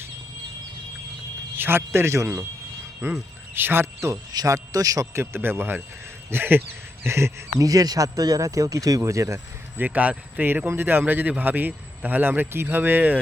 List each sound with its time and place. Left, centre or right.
1.5 s a man's voice: right
3.0 s speech: right
4.3 s a man's voice: right
5.1 s a man's voice: right
7.6 s speech: right
9.7 s a man's voice: right
10.7 s a man's voice: right